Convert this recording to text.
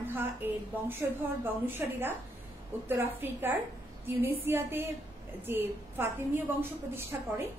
এর বংশধর বা অনুসারীরা উত্তর আফ্রিকার তিউনিসিয়াতে যে ফাতেমীয় বংশ প্রতিষ্ঠা করে।